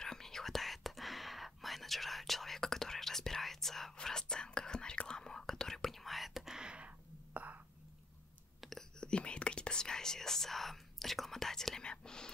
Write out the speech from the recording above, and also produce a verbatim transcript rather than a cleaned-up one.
Мне не хватает менеджера, человека, который разбирается в расценках на рекламу, который понимает, э, имеет какие-то связи с рекламодателями.